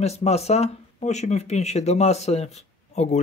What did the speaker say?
Jest masa. Musimy wpiąć się do masy ogólnej.